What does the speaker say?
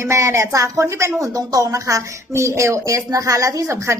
แม่ๆเนี่ยจากคนที่เป็นหุ่นตรงๆนะคะ มี LS นะคะ และที่สำคัญ